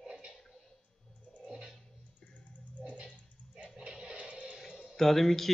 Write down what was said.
Daha deminki.